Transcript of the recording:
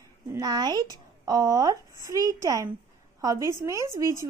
night or free time. Hobbies means which